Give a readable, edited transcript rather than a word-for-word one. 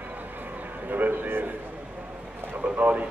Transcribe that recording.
University of number 90.